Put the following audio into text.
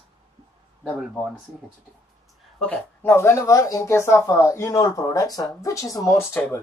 Double bond CHT. Okay, now whenever in case of enol products, which is more stable?